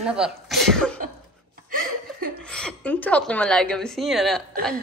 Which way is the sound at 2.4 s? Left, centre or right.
Centre.